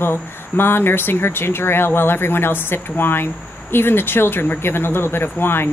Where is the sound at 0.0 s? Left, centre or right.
Left.